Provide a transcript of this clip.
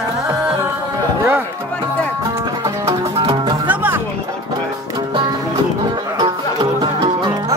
Ya.